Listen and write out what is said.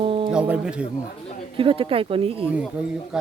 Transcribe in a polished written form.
เราไปไม่ถึง คิดว่าจะไกลกว่านี้อีก นี่ก็ไกล